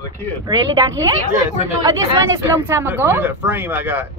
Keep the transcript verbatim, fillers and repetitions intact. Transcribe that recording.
Really, down here? Yeah, it's in the- Oh, this one is long time ago? That frame I got.